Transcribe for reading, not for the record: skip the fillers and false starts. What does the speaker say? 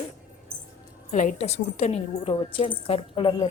லைட்டாக சுடு தண்ணியில் ஊற வச்சு அந்த கருப்பு கலரில்.